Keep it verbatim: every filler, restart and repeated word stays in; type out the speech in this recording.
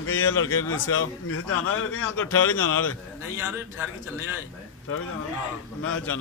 ये लड़के ने नीचे जाना है कि यहाँ ठहर के जाना है? नहीं यार, ठहर के चलने आए। ठहर के जाना, मैं जाना।